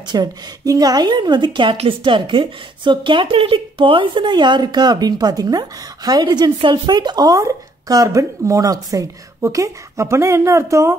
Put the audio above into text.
இங்கே அயர்ன் வந்து கேட்டலிஸ்டாக இருக்குது. ஸோ கேட்டலிட்டிக் பாய்சனாக யார் இருக்கா அப்படின்னு பார்த்தீங்கன்னா hydrogen sulphide or carbon monoxide. Okay, அப்போனா என்ன அர்த்தம்?